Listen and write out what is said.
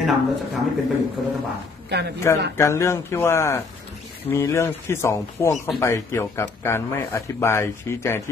นำและจะทำให้เป็นประโยชน์กับรัฐบาล การเรื่องที่ว่า มีเรื่องที่สองพ่วงเข้าไปเกี่ยวกับการไม่อธิบายชี้แจงที่